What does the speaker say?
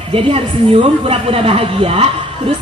Jadi harus senyum, pura-pura bahagia, terus.